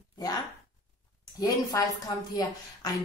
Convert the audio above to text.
Ja? Jedenfalls kommt hier ein